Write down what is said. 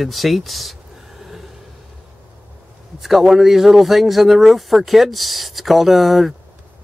Seats. It's got one of these little things on the roof for kids. It's called a